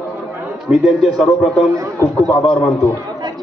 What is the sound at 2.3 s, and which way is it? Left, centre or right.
Speech, centre.